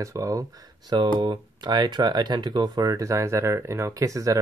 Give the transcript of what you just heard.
As well. So I tend to go for designs that are, you know, cases that